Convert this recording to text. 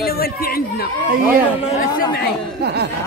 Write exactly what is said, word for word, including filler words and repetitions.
الأول في عندنا. اييه. سمعي.